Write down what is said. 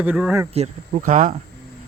ไปดูรถให้เกียรติลูกค้า